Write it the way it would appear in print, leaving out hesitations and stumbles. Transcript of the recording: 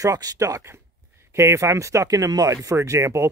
Truck stuck. Okay, if I'm stuck in the mud, for example,